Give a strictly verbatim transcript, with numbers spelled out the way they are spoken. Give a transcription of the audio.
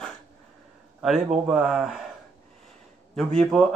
Allez, bon bah, n'oubliez pas.